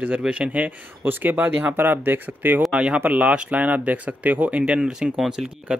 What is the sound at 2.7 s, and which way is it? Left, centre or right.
Speech, right.